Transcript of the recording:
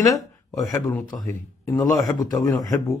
ويحب المتطهرين. إن الله يحب التوابين ويحب.